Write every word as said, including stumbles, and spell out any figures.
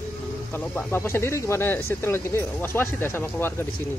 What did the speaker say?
Kalau Bapak sendiri gimana setelah gini, was-was tidak sama keluarga di sini?